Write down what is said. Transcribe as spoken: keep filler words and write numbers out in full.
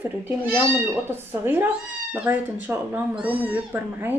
في الروتين اليومي للقطط الصغيرة لغاية ان شاء الله ما روميو يكبر معانا.